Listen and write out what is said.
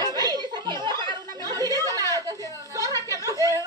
Dice que no. No, sí, dice la zorra que no.